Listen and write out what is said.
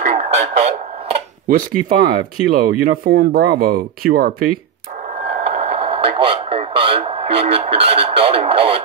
Whiskey 5, Kilo, Uniform Bravo, QRP. Big 1, K5, Juliet United Charlie, hello.